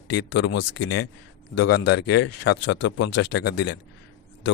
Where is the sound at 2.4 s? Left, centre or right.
Left.